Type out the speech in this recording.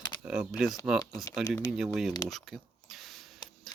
Блесна з алюмінієвої ложки.